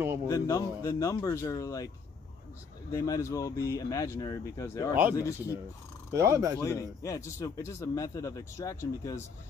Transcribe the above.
The numbers are like, they might as well be imaginary because they are. They just keep They are imaginary. Yeah, it's just a method of extraction because.